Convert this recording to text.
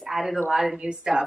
Added a lot of new stuff.